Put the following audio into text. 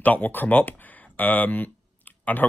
That will come up. And